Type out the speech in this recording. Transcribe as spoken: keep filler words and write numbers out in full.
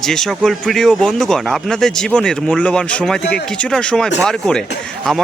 যে সকল প্রিয় বন্ধুগণ আপনাদের জীবনের মূল্যবান সময় থেকে কিছুটা সময় বার করে আমার।